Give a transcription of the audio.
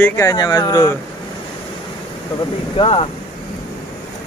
Ikannya Mas Bro. Dapat 3.